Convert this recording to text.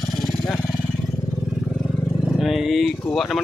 Huli na. May kuha naman.